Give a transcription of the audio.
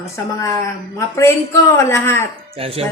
Sa mga friend ko, lahat. Yan,